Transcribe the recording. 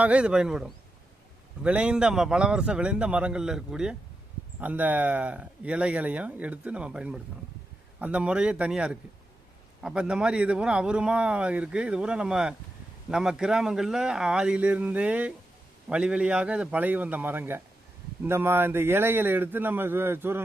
இது பயன்படும். விளைந்த பல வருஷம் விளைந்த மரங்களில் இருக்கக்கூடிய அந்த இலைகளையும் எடுத்து நம்ம பயன்படுத்தணும். அந்த முறையே தனியாக இருக்குது. அப்போ இந்த மாதிரி இது பூரா அபூர்வமாக இருக்குது. இது பூரா நம்ம கிராமங்களில் ஆதியிலிருந்தே வழி வழியாக இது பழகி வந்த மரங்க. இந்த இலைகளை எடுத்து நம்ம சூரணம்.